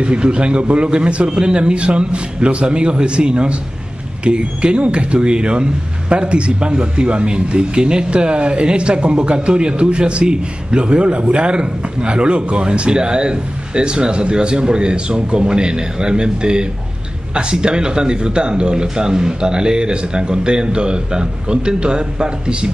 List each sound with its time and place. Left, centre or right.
0.0 s speech: right